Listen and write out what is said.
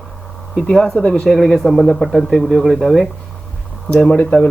ಇತಿಹಾಸದ ವಿಷಯಗಳಿಗೆ ಸಂಬಂಧಪಟ್ಟಂತೆ ವಿಡಿಯೋಗಳಿದ್ದಾವೆ. ದಯಮಾಡಿ ತಾವೆಲ್ಲ.